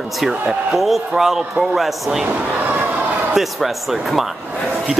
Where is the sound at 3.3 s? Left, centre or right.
Centre.